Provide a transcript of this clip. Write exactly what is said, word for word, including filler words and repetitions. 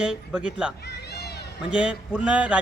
बघितला म्हणजे पूर्ण.